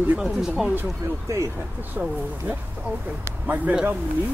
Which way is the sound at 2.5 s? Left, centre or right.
Right.